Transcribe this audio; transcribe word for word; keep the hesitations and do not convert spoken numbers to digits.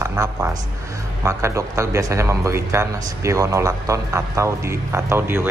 Napas, maka dokter biasanya memberikan spironolakton atau di atau diuretik.